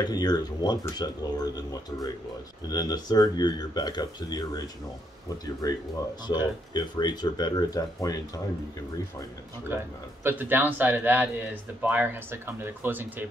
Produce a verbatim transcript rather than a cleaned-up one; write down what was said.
Second year is one percent lower than what the rate was. And then the third year, you're back up to the original, what the rate was. So Okay. if rates are better at that point in time, you can refinance for Okay. that matter. But the downside of that is the buyer has to come to the closing table.